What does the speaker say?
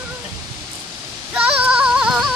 Go!